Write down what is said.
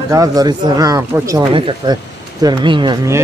Gazdarica je nama počela nekakve termine.